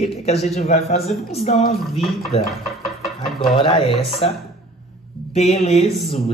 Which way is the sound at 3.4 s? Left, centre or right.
Centre.